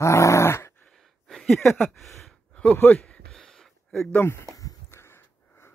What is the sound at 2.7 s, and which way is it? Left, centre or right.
Speech, left.